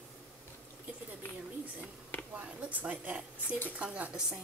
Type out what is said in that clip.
If it'll be a reason why it looks like that. See if it comes out the same.